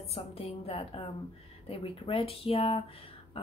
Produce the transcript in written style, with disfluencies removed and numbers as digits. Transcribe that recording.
Something that they regret here.